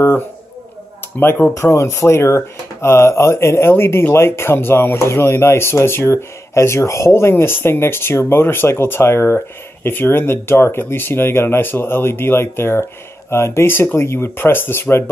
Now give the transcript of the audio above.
MicroPro inflator, an LED light comes on, which is really nice. So as you're holding this thing next to your motorcycle tire, if you're in the dark, at least you know you got a nice little LED light there. Basically, you would press this red